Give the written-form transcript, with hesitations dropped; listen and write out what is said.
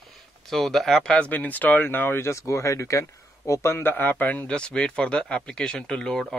So the app has been installed. Now you just go ahead, you can open the app and just wait for the application to load.